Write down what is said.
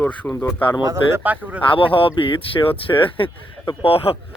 সুন্দর, তার মধ্যে আবহাওয়াবিদ সে হচ্ছে।